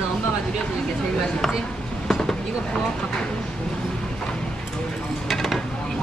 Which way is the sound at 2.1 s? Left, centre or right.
Centre.